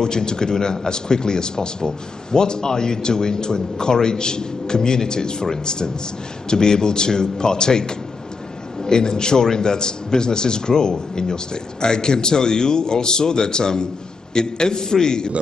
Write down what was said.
Into Kaduna as quickly as possible. What are you doing to encourage communities, for instance, to be able to partake in ensuring that businesses grow in your state? I can tell you also that in every